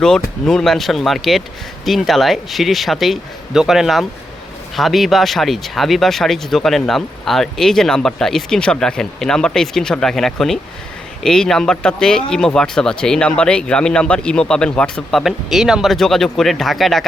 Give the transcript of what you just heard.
Road, নূর mansion market, তিনতলায়, সিঁড়ির সাথেই। দোকানের নাম হাবিবা শাড়িজ, হাবিবা শাড়িজ দোকানের নাম। আর এই যে নাম্বারটা স্ক্রিনশট রাখেন, এই নাম্বারটা স্ক্রিনশট রাখেন এখনই। এই নাম্বারটাতে ইমো হোয়াটসঅ্যাপ আছে, এই নাম্বারে গ্রামীণ নাম্বার, ইমো পাবেন, হোয়াটসঅ্যাপ পাবেন। এই নাম্বারে যোগাযোগ করে ঢাকায়।